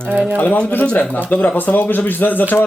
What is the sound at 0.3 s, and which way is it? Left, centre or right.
Speech, left.